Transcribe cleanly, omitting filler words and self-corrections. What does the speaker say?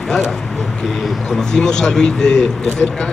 Los que conocimos a Luis de cerca.